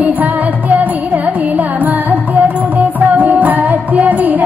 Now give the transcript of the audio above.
ഹത്യവിരവിലമത്യരുടെ സൗഹത്യവിര.